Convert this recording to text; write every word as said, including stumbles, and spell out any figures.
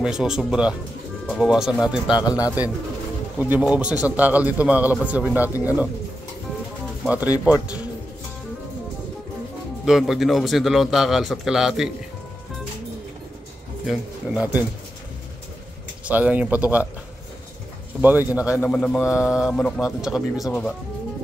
May susubra, pabawasan natin takal natin. Kung di maubos ng isang takal dito mga kalapatids, gawin natin ano, mga three fourth. Doon, pag di naubos yung dalawang takal, sa't kalahati. Yun, yun natin. Sayang yung patuka. Sabagay, kinakain naman ng mga manok natin tsaka bibi sa baba.